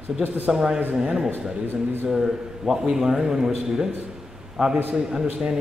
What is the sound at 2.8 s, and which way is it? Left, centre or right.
Speech, centre.